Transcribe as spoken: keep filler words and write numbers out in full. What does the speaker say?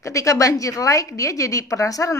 Ketika banjir like, dia jadi penasaran.